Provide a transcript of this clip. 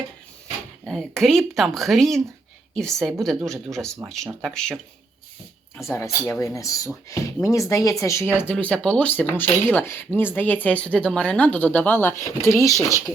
Кріп, там, хрін, і все, і буде дуже-дуже смачно. Так що зараз я винесу. Мені здається, що я ось дивлюся по ложці, тому що я їла. Мені здається, я сюди до маринаду додавала трішечки.